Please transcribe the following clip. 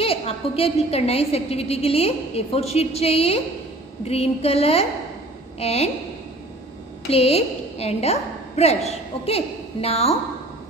आपको क्या करना है इस एक्टिविटी के लिए? A4 sheet चाहिए, green colour and plate and a brush. Okay, now.